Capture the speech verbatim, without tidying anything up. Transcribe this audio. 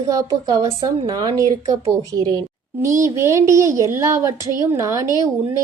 பாதுகாப்பு கவசம் நான் இருக்கப் போகிறேன். நீ வேண்டிய எல்லாவற்றையும் நானே உன்னை.